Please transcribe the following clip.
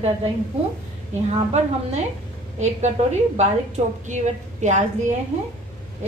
कर रही हूँ। यहाँ पर हमने एक कटोरी बारीक चॉप किए हुए प्याज लिए हैं।